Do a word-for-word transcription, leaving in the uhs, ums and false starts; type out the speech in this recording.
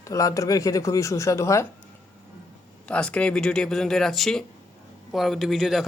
তো লাউ তরকারি খেতে খুবই সুস্বাদু হয়। তো আজকের এই ভিডিওটি এ পর্যন্তই রাখছি। পরবর্তী ভিডিও দেখা।